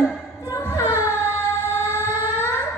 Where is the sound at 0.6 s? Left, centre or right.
Left.